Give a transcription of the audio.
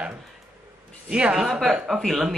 Iya. Film apa? Oh, film.